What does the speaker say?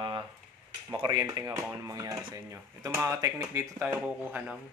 Makuryente nga kung ano mangyari sa inyo. Ito mga teknik, dito tayo kukuha ng